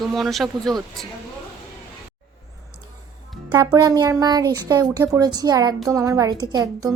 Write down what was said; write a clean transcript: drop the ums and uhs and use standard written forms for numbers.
মনসা পুজো হচ্ছে। তারপরে আমি আর মা রিক্সায় উঠে পড়েছি, আর একদম আমার বাড়ি থেকে একদম